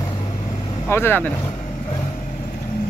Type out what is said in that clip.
अब चाहिँ जाँदैन।